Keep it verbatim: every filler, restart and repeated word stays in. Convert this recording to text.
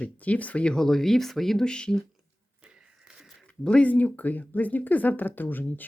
Житті, в своїй голові, в своїй душі. Близнюки. Близнюки завтра труженичі.